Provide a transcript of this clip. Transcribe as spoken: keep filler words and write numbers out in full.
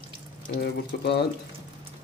برتقال.